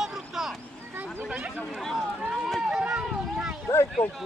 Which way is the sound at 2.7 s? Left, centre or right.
Centre.